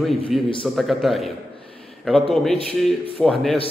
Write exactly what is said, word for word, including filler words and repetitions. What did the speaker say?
Joinville, em Santa Catarina. Ela atualmente fornece